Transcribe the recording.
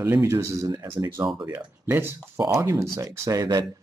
Let me do this as an example here. Let's, for argument's sake, say that